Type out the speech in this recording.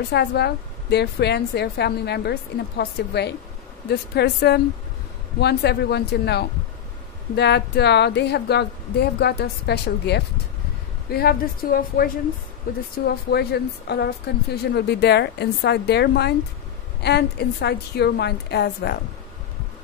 As well, their friends, their family members in a positive way. This person wants everyone to know that they have got a special gift. We have this Two of Visions. With this Two of Visions, a lot of confusion will be there inside their mind and inside your mind as well.